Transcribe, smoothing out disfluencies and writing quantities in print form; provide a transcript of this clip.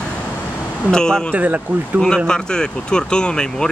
Una parte de la cultura, ¿no? Una parte de cultura, toda una memoria.